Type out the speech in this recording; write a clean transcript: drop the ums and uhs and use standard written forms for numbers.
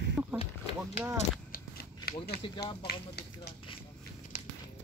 Wag na. Wag na si Gab, baka madisgrasya.